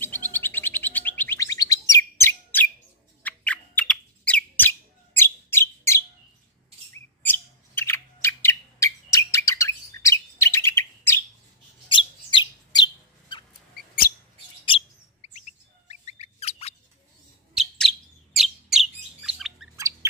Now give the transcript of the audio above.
(no speech)